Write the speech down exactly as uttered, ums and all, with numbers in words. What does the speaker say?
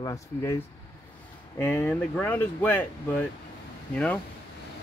The last few days. And the ground is wet, but you know,